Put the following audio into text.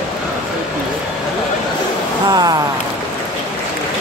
Ah.